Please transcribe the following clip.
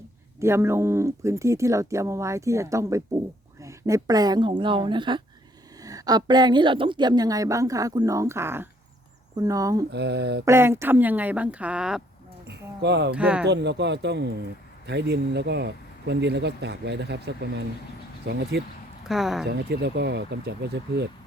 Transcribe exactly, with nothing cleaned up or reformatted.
เตรียมลงพื้นที่ที่เราเตรียมเอาไว้ที่จะต้องไปปลูกในแปลงของเรานะคะเอ่อแปลงนี้เราต้องเตรียมยังไงบ้างคะ คุณน้องขาคุณน้อง เอ่อ แปลงทำยังไงบ้างครับ ก็เบื้องต้นเราก็ต้องไถดินแล้วก็พรวนดินแล้วก็ตากไว้นะครับ สักประมาณสองอาทิตย์ ค่ะ สองอาทิตย์แล้วก็กำจัดวัชพืช